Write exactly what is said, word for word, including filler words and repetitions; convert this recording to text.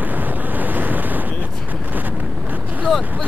Geht's. Los.